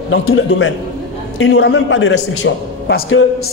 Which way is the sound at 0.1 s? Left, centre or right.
Left.